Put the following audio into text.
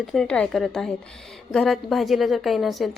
पद्धतीने ट्राय करत आहेत. घरात भाजीला जर काही नसेल.